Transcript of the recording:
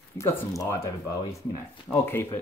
You got some live David Bowie, you know, I'll keep it.